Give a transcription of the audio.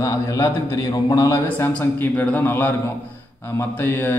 அது எல்லாத்துக்கும் தெரியும். ரொம்ப நாளாகவே சாம்சங் கீபேடு தான் நல்லாயிருக்கும். மற்ற